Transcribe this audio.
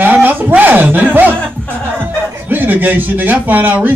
I'm not surprised, nigga. Fuck. Speaking of gay shit, nigga, I found out recently.